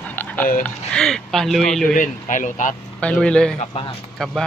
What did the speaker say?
เออ ไปลุยลุย เว่นไปโลตัส ไปลุยเลย กลับบ้าน กลับบ้าน